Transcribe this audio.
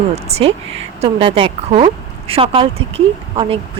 হচ্ছে। তোমরা দেখো, সকাল থেকেই অনেক।